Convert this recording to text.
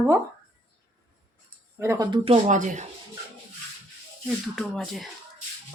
ওই দেখো 2টো বাজে, এই 2টো বাজে।